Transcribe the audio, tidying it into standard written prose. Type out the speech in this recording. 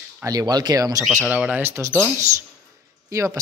Al igual que vamos a pasar ahora a estos dos. Y va a pasar.